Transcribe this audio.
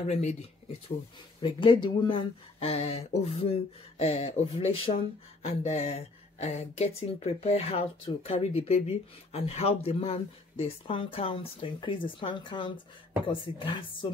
Remedy. It will regulate the woman ovulation and getting prepare how to carry the baby and help the man the sperm count, to increase the sperm count, because it has so.